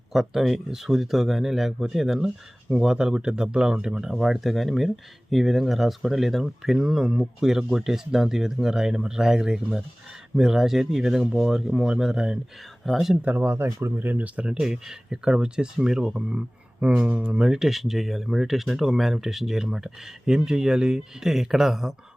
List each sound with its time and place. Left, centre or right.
0.1 s speech: centre
13.3 s speech: right
13.7 s speech: right
13.9 s speech: right
14.6 s speech: centre